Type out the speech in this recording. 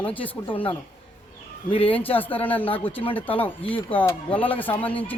చేసుకుంటూ ఉన్నాను. మీరు ఏం చేస్తారని నాకు వచ్చినటువంటి తలం ఈ గొల్లలకు సంబంధించిన.